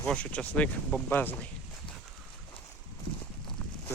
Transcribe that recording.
Що часник бомбезний.